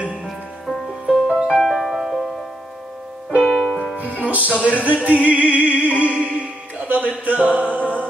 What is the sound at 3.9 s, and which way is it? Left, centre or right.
Music, right.